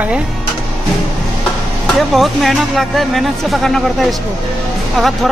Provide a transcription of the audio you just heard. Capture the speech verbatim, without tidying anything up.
है। ये बहुत मेहनत लगता है, मेहनत से पकाना पड़ता है इसको। अगर थोड़ा।